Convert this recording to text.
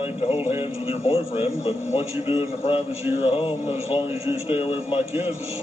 Right to hold hands with your boyfriend, but what you do in the privacy of your home, as long as you stay away from my kids.